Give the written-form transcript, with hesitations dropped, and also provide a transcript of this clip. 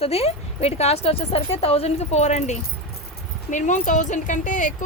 వీటి కాస్ట్ వచ్చేసరికి 1000కి 4 అండి. మినిమం 1000 కంటే ఎక్కువ.